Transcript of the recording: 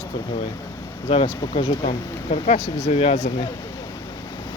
Торговий. Зараз покажу, там каркасик зав'язаний.